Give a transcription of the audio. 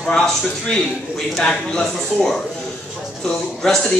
Cross for 3, weight back on your left for 4. The rest of the